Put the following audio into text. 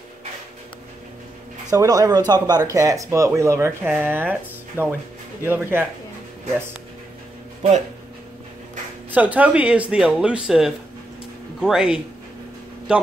So we don't ever really talk about our cats, but we love our cats, don't we? You love your cat? Yeah. Yes. But, so Toby is the elusive gray.